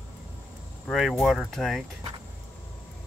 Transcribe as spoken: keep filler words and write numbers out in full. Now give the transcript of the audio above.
Gray water tank.